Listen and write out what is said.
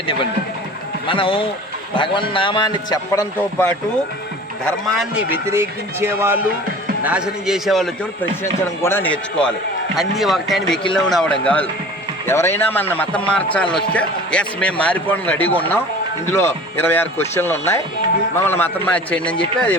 ఇవ్వండి. మనం భగవన్నామాన్ని చెప్పడంతో పాటు ధర్మాన్ని వ్యతిరేకించే వాళ్ళు, నాశనం చేసే వాళ్ళు వచ్చినప్పుడు ప్రశ్నించడం కూడా నేర్చుకోవాలి. అన్నీ ఒకటైన వెకిల్లో అవ్వడం కాదు. ఎవరైనా మన మతం మార్చాలని వస్తే ఎస్ మేము మారిపోవడం రెడీగా ఉన్నాం, ఇందులో 26 క్వశ్చన్లు ఉన్నాయి, మమ్మల్ని మతం మార్చేయండి అని చెప్పి అది.